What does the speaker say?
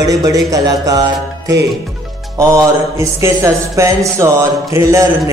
बड़े बड़े कलाकार थे और इसके सस्पेंस और थ्रिलर।